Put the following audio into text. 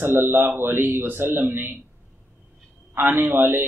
सल्लल्लाहु अलैहि वसल्लम ने आने वाले।